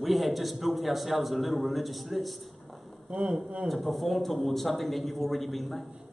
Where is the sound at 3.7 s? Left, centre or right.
Centre.